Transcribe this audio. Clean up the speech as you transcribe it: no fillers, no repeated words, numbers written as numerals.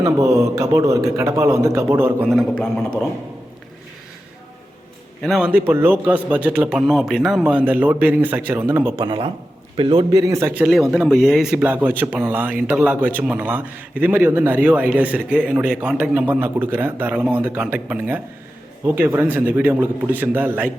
நம்ம cupboard work, கடப்பாவில் வந்து cupboard work வந்து நம்ம பிளான் பண்ண போகிறோம். ஏன்னா வந்து இப்போ லோ காஸ்ட் பட்ஜெட்டில் பண்ணோம் அப்படின்னா நம்ம அந்த load bearing structure வந்து நம்ம பண்ணலாம். இப்போ லோட் பேரிங் ஸ்ட்ரக்சர்லேயே வந்து நம்ம ஏஐசி பிளாக் வச்சு பண்ணலாம், இன்டர்லாக் வச்சு பண்ணலாம். இதே மாதிரி வந்து நிறைய ஐடியாஸ் இருக்குது. என்னுடைய கான்டாக்ட் நம்பர் நான் கொடுக்குறேன், தாராளமாக வந்து கான்டாக்ட் பண்ணுங்கள். ஓகே ஃப்ரெண்ட்ஸ், இந்த வீடியோ உங்களுக்கு பிடிச்சிருந்தா லைக்.